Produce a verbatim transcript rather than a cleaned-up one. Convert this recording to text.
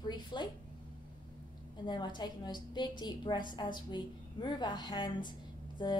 Briefly, and then by taking those big deep breaths as we move our hands, the